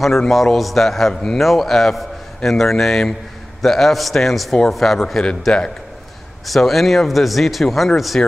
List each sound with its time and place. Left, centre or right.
0.3 s a man's voice: centre
8.2 s speech: left